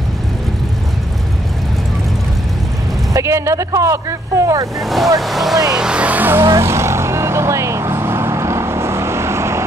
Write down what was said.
Again, another call, group 4 to the lane, group 4 to the lane.